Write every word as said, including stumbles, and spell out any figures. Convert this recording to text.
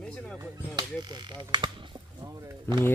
Mire.